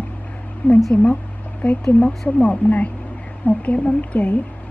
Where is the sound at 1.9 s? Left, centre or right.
Left.